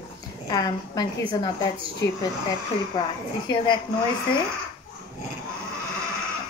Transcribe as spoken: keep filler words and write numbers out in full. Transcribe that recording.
Um, monkeys are not that stupid, they're pretty bright. You hear that noise there?